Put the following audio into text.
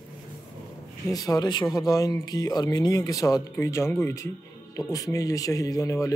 ये सारे शुहदा इनकी आर्मीनिया के साथ कोई जंग हुई थी तो उसमें ये शहीद होने वाले।